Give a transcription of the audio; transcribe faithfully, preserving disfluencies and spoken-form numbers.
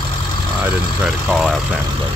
I didn't try to call out to anybody.